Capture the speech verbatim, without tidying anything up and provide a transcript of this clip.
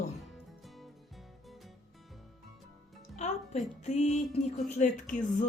Апетитні котлетки з.